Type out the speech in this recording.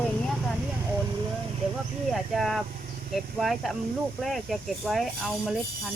อย่างเงี้ยค่ะนี่ยังอ่อนอยู่เลย แต่ว่าพี่อาจจะเก็บไว้ทำลูกแรกจะเก็บไว้เอาเมล็ดพันธุ์